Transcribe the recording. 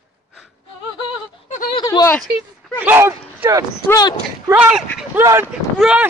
What? Jesus Christ. Oh, shit! Run! Run! Run! Run!